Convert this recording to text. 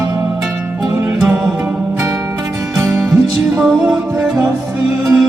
오늘도 잊지 못해 가슴.